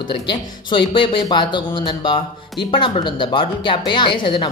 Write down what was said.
கொடுத்துருக்கேன். ஸோ இப்போ போய் பார்த்துக்கோங்க நண்பா. இப்போ நம்மளோட இந்த பாட்டில் கேப்பையும் அதே சேர்த்து.